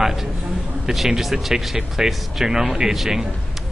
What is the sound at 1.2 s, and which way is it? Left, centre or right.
Speech, centre.